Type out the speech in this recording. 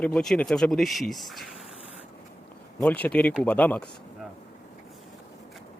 Блочини, це вже буде 6. 0,4 куба, да, Макс? Да.